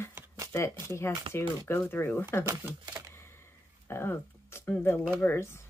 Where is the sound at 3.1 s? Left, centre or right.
Left.